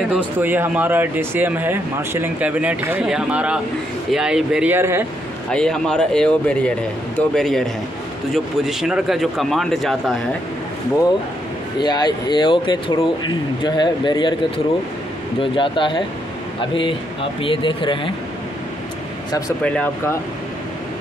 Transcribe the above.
दोस्तों ये हमारा DCM है, मार्शलिंग कैबिनेट है, ये हमारा AI barrier है और ये हमारा AO barrier है, दो बैरियर है। तो जो पोजिशनर का जो कमांड जाता है वो AI AO के थ्रू जो है बैरियर के थ्रू जो जाता है। अभी आप ये देख रहे हैं, सबसे पहले आपका।